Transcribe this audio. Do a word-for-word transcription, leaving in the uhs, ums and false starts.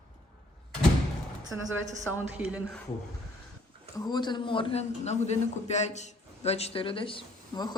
Це називається Sound Healing. Guten Morgen, на годиннику п'ять двадцять чотири десь. Ми.